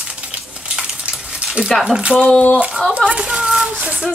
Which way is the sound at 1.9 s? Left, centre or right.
Centre.